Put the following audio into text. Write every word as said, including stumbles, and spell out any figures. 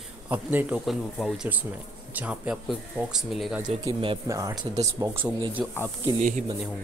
अपने token vouchers में, जहाँ पे आपको एक बॉक्स मिलेगा जो कि मैप में आठ से दस बॉक्स होंगे जो आपके लिए ही बने होंगे।